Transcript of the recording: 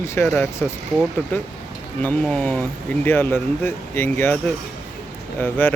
Share access போட்டுட்டு நம்ம இந்தியாவிலேருந்து எங்கேயாவது வேறு.